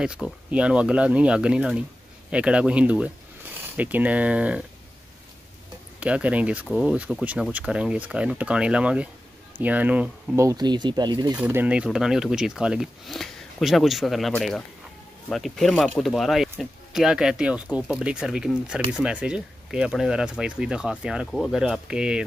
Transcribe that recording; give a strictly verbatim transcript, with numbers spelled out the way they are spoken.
इसको या ਅੱਗ ਲਾ। नहीं, ਅੱਗ नहीं लानी, ये ਕਿਹੜਾ कोई हिंदू है। लेकिन क्या करेंगे इसको? इसको कुछ ना कुछ करेंगे इसका। ਇਹਨੂੰ ਟਿਕਾਣੇ ਲਾਵਾਂਗੇ ਜਾਂ ਇਹਨੂੰ ਬਹੁਤ ਹੀ ਇਸੀ ਪੈਲੀ ਦੇ ਵਿੱਚ ਸੁੱਟ ਦੇਣਾ। ਨਹੀਂ, ਸੁੱਟਣਾ ਨਹੀਂ, ਉੱਥੇ ਕੋਈ ਚੀਜ਼ ਖਾ ਲੇਗੀ। कुछ ना कुछ इसका करना पड़ेगा। बाकी फिर मैं आपको दोबारा, क्या कहते हैं उसको, public service service message कि अपने ज़रा सफाई सफाई का खास ध्यान रखो। अगर आपके।